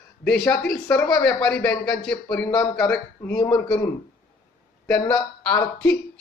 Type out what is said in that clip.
देशातील सर्व व्यापारी बँकांचे परिणामकारक नियमन करून त्यांना आर्थिक.